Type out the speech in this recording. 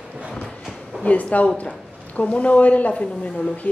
Y esta otra, ¿cómo no ver en la fenomenología